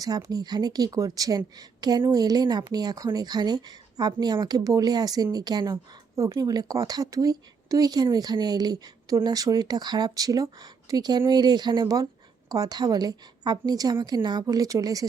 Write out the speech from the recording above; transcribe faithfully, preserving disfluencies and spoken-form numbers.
আপনি এখানে কি করছেন? কেন এলেন আপনি এখন এখানে? আপনি আমাকে বলে আসেননি কেন? অগ্নি বলে, কথা তুই তুই কেন এখানে এলি? তোর না শরীরটা খারাপ ছিল, তুই কেন এলি এখানে বল? কথা বলে, আপনি যে আমাকে না বলে চলে এসেছেন।